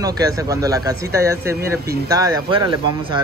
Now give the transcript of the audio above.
Que hasta cuando la casita ya se mire pintada de afuera, les vamos a dar.